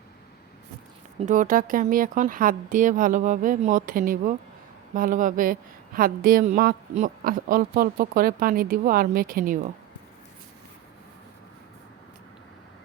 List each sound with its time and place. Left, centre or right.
1.2 s a woman's voice: right